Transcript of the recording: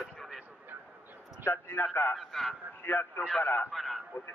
ひたちなか市役所からお知